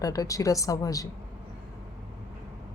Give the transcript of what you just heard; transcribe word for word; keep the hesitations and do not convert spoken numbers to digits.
बटाट्याची रस्सा भाजी.